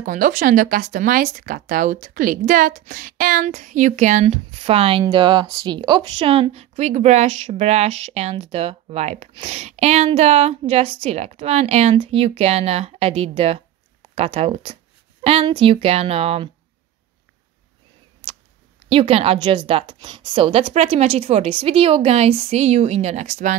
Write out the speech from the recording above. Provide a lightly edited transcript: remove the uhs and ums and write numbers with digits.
Second option, the customized cutout. Click that and you can find the three options: quick brush, brush and the wipe. And just select one and you can edit the cutout, and you can adjust that. So that's pretty much it for this video, guys. See you in the next one.